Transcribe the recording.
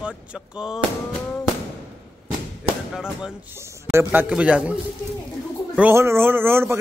चक्को इधर टाटा पंच पटाखे बजा के। रोहन रोहन रोहन।